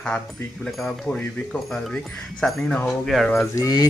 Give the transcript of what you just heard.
হাত বিষ বোলে, কাৰোবাৰ ভৰি বিষ, কঁকাল বিষ, চাটনি নহ'বগৈ আৰু আজি।